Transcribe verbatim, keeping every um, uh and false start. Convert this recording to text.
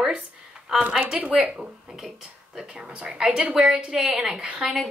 Um, I did wear, oh, I kicked the camera, sorry. I did wear it today and I kind of